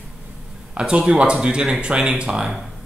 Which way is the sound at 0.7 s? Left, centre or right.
Centre.